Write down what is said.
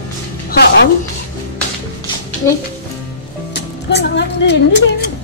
Haa. Nih, kok nak ngatur ini deh?